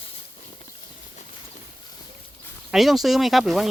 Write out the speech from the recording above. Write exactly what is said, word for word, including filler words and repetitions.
อันนี้ต้องซื้อไหมครับหรือว่า